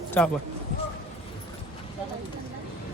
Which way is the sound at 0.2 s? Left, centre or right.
Centre.